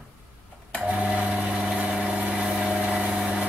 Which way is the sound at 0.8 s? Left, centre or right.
Centre.